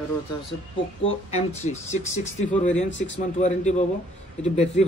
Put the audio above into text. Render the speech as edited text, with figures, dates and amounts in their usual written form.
আৰু এটা আছে Poco M3, 6/64 variant, 6 month warranty পাব। এইটো বেটাৰী।